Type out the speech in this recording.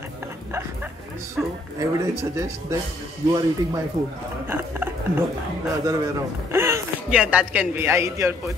So evidence suggests that you are eating my food, not the other way around. Yeah, that can be. I eat your food.